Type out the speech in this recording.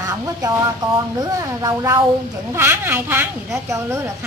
Không có cho con đứa lâu lâu, chừng tháng 2 tháng gì đó cho lứa là.